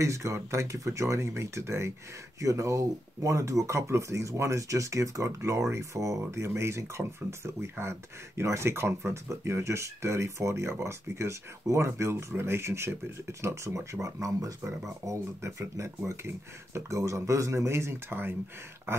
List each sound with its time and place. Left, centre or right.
0.0 s speech: right
16.7 s speech: right